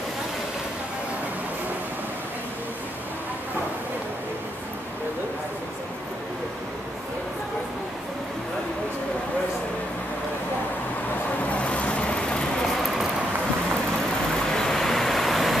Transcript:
(no speech)